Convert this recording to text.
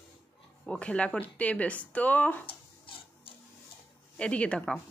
ও খেলা করতে ব্যস্ত। এদিকে তাকাও।